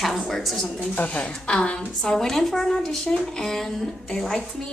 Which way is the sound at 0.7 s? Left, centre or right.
Left.